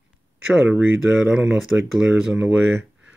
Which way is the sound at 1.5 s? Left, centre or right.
Centre.